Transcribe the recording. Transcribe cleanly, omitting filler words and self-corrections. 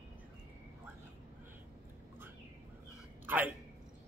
はい。